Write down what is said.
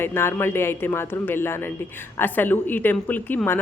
Normal day అయితే మాత్రం వెళ్ళానండి. అసలు ఈ టెంపుల్కి మనం.